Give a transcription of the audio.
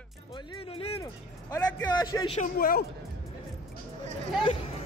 Ô, Lino, Lino, olha aqui, eu achei Samuel.